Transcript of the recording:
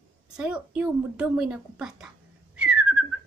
Sasa hiyo mdomo inakupata.